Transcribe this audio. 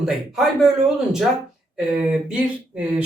Hal böyle olunca bir